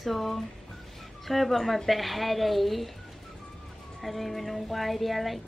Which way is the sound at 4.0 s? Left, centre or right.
Centre.